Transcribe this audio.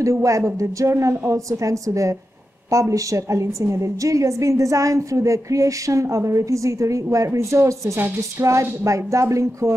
The web of the journal, also thanks to the publisher All'insegna del Giglio, has been designed through the creation of a repository where resources are described by Dublin Core.